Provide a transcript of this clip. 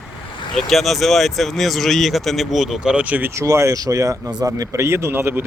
Яке називається, вниз вже їхати не буду. Коротше, відчуваю, що я назад не приїду, треба буде.